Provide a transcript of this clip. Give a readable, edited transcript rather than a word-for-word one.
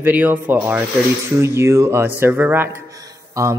Video for our 32U server rack.